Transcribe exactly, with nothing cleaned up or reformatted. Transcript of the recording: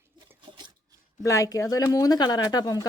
Black, അതുപോലെ മൂന്ന് കളറാട്ടോ. അപ്പോൾ നമുക്ക്.